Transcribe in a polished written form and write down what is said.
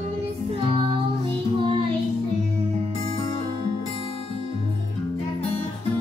Slowly rising.